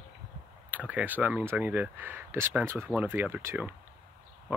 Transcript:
Okay, so that means I need to dispense with one of the other two.